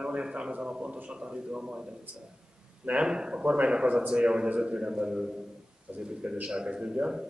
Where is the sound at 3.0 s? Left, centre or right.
Centre.